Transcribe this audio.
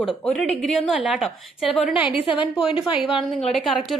ഒരു ഡിഗ്രി ഒന്നും അല്ല കേട്ടോ, ചിലപ്പോൾ ഒരു 97.5 ആണ് നിങ്ങളുടെ കറക്റ്റ്.